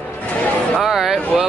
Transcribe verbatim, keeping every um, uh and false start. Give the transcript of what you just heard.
Alright, well,